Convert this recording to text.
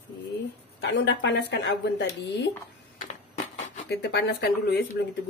Okay. Kak Noh dah panaskan oven tadi. Kita panaskan dulu ya sebelum kita